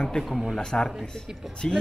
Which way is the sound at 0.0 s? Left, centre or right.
Centre.